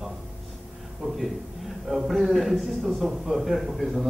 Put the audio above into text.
Okay. Existence of pair cohesion.